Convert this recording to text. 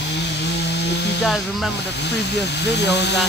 If you guys remember the previous videos, I